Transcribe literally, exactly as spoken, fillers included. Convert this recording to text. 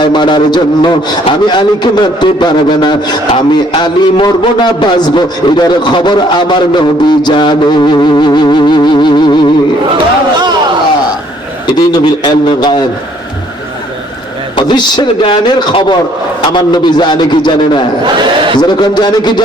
মারার জন্য আমি আলীকে মারতে পারবে না। আমি আলী মরবো না বাঁচবো, এটার খবর আমার নবী জানে। এটাই নবীর এলমে গায়েব, অদৃশ্যের জ্ঞানের খবর আমার নবী জানে কি জানে না? যেরকম জানে কি?